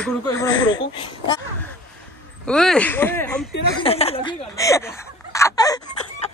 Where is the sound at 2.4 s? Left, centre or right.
Centre.